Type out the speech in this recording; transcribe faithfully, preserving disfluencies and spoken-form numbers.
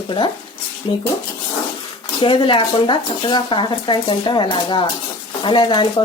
కూడా మీకు చేదు లేకుండా చక్కగా కాకరకాయ తినటం ఎలాగా అనే దానికోసం.